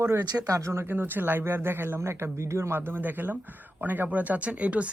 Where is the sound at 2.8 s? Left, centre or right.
Right.